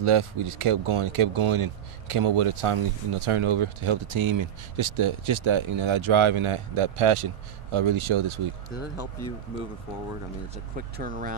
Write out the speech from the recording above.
Left, we just kept going and kept going and came up with a timely, turnover to help the team, and just that, that drive and that passion really showed this week. Does it help you moving forward? I mean, it's a quick turnaround.